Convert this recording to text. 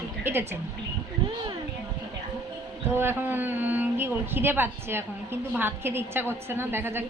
এটা চেন। তো এখন কি করব, খিদে পাচ্ছে এখন, কিন্তু ভাত খেতে ইচ্ছা করছে না। দেখা যাক।